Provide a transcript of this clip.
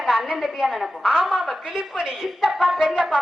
அண்ணன் தம்பியா நினைப்போம். ஆமா ஆமா, கிளிப்ப நீ. சித்தப்பா பெரியப்பா.